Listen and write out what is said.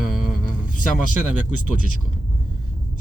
Вся машина в якусь точечку.